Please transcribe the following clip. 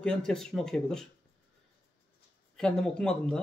Okuyan tefsirini okuyabilir. Kendim okumadım da.